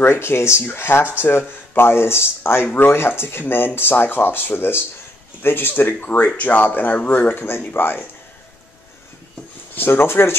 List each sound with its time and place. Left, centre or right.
0.0 s speech: left
2.4 s speech: left
9.8 s speech: left